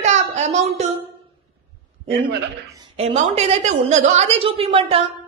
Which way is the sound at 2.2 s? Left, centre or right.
Centre.